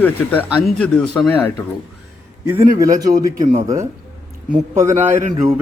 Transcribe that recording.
വെച്ചിട്ട് 5 ദിവസമേ ആയിട്ടുള്ളൂ. ഇതിന് വില ചോദിക്കുന്നത് 30,000 രൂപ.